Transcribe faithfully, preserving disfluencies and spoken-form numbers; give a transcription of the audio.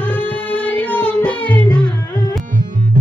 आयो मैना।